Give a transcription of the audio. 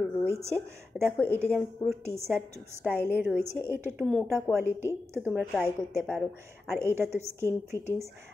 রয়েছে। দেখো এটা যেমন পুরো টি শার্ট স্টাইলে রয়েছে, এটা একটু মোটা কোয়ালিটি, তো তোমরা ট্রাই করতে পারো। আর এটা তো স্কিন ফিটিংস।